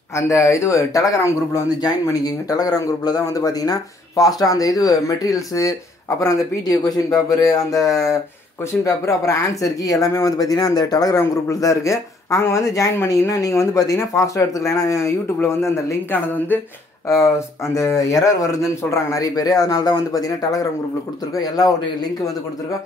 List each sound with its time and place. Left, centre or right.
0.1 s speech: left
1.8 s speech: left
11.1 s speech: left
12.6 s speech: left
17.1 s speech: left